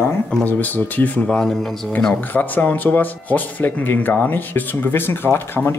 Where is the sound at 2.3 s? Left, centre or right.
Left.